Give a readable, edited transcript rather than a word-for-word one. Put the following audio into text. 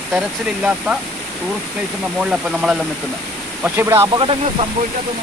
തെരച്ചിലില്ലാത്ത tourist പ്ലേസിന്റെ മുകളിലാണ് ഇപ്പം നമ്മളെല്ലാം നിൽക്കുന്നത്. പക്ഷേ ഇവിടെ അപകടങ്ങൾ സംഭവിക്കാത്തെന്ന്.